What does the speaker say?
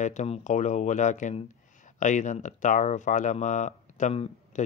يتم قوله، ولكن أيضا التعرف على ما تم.